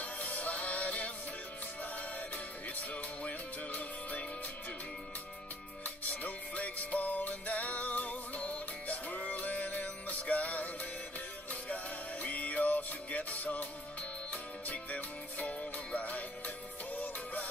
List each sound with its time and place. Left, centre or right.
0.0 s music: left
5.9 s music: left